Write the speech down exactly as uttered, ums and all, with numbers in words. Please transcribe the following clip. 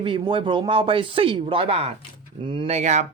บีมวยผมเอาไป สี่ร้อย บาทนะครับ